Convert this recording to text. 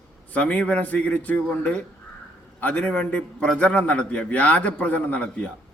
സമീപനം സ്വീകരിച്ചുകൊണ്ട് അതിനുവേണ്ടി പ്രചരണം നടത്തിയ, വ്യാജ പ്രചരണം നടത്തിയ.